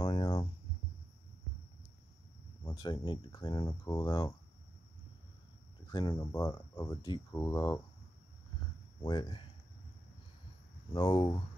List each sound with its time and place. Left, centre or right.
0.0 s hum: left
2.6 s speech: centre
5.9 s speech: centre
9.0 s speech: centre
10.9 s speech: centre